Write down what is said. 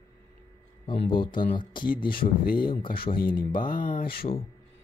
Vamos voltando aqui, deixa eu ver, um cachorrinho ali embaixo.